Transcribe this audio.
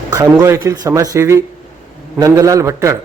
खामगाव येथील समाजसेवी नंदलाल भट्टड.